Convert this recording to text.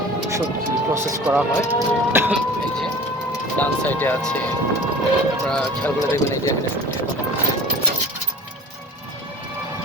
শুটকি প্রসেস করা হয়। এই যে ডান সাইডে আছে, আপনারা খেয়াল করে দেখবেন, এই যে এখানে শুটকি শুকানো হচ্ছে।